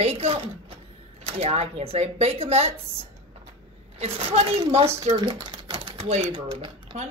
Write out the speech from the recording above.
Bacon. Yeah, I can't say. Bakemettes. It's honey mustard flavored.